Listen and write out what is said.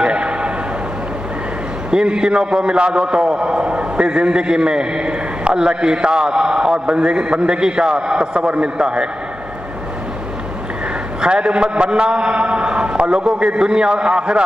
है। इन तीनों को मिला दो तो फिर ज़िंदगी में अल्लाह की इताअत और बंदगी का तसव्वुर मिलता है। खैर उम्मत बनना और लोगों की दुनिया और आखिरत।